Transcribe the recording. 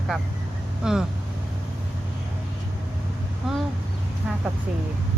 กับ อืม 5 กับ 4